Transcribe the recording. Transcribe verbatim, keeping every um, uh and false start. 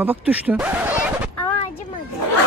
Bak düştü. Ama acımadı.